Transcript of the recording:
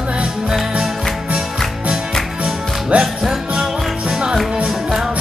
That man left him my watch and my own house.